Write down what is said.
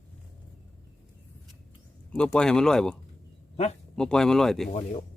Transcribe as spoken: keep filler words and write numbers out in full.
บ่ปล่อยให้มันลอยบ่ ฮะ บ่ปล่อยให้มันลอยติ บ่แล้ว